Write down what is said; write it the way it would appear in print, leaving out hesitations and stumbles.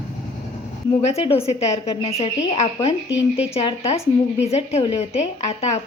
मुगाचे डोसे तयार करण्यासाठी आपण 3 ते 4 तास मूग भिजत ठेवले होते. आता.